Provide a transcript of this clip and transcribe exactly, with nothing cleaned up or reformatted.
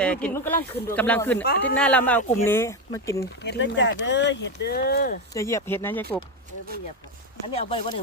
กิน มันกำลังขึ้นดอก กำลังขึ้นอาทิตย์หน้าเรามาเอากลุ่มนี้มากิน เห็ดเด้อจ้าเด้อเห็ดเด้อ จะเหยียบเห็ดนะยายกบ เออบ่เหยียบอันนี้เอาใบบ่ได้